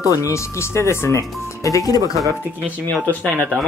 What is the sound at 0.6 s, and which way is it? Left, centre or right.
Speech, left.